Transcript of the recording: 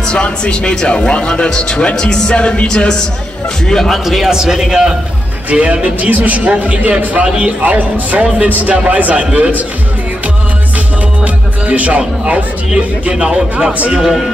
20 Meter, 127 Meters für Andreas Wellinger, der mit diesem Sprung in der Quali auch vorn mit dabei sein wird. Wir schauen auf die genaue Platzierung.